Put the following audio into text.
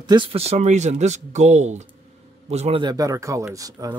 This, for some reason, this gold was one of their better colors.